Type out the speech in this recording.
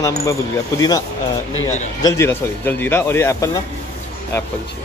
नाम मैं भूल गया, पुदीना नहीं है, जलजीरा, सॉरी जलजीरा। और ये एप्पल ना, एप्पल।